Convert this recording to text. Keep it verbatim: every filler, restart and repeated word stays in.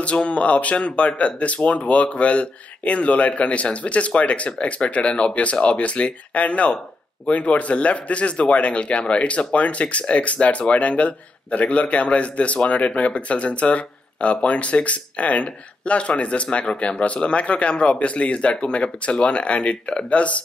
Zoom option, but this won't work well in low light conditions, which is quite ex expected and obvious, obviously. And now going towards the left, this is the wide angle camera. It's a zero point six x, that's a wide angle. The regular camera is this one hundred eight megapixel sensor, uh, zero point six, and last one is this macro camera. So the macro camera obviously is that two megapixel one, and it does